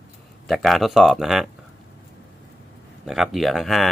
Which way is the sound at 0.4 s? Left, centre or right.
Centre.